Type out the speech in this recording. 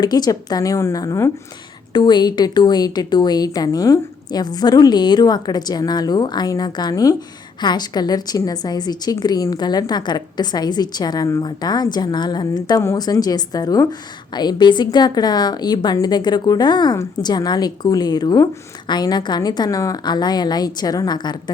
ఇప్పటికీ చెప్తానే ఉన్నాను 28 28 28 అని. ఎవ్వరూ లేరు అక్కడ జనాలు. అయినా కానీ హ్యాష్ కలర్ చిన్న సైజ్ ఇచ్చి గ్రీన్ కలర్ నా కరెక్ట్ సైజ్ ఇచ్చారనమాట. జనాలంతా మోసం చేస్తారు. బేసిక్గా అక్కడ ఈ బండి దగ్గర కూడా జనాలు ఎక్కువ లేరు. అయినా కానీ తను అలా ఎలా ఇచ్చారో నాకు అర్థం.